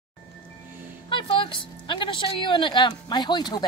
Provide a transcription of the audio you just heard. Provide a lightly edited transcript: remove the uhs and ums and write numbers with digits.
Hi folks, I'm going to show you my Hoito.